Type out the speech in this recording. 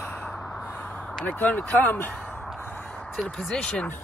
And I'm going to come to the position.